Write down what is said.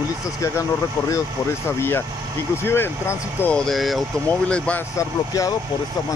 Que hagan los recorridos por esta vía. Inclusive el tránsito de automóviles va a estar bloqueado por esta